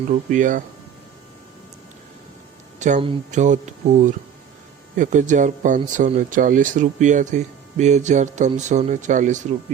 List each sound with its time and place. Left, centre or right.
0.3 s speech: right
2.7 s speech: right